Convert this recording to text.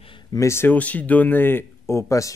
Mais c'est aussi donner aux patients.